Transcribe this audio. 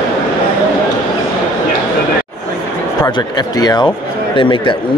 Project FDL. They make that